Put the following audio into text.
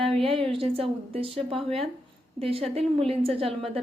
या योजनेचा उद्देश पाहूयात. देशातील मुलींचा जन्मदर.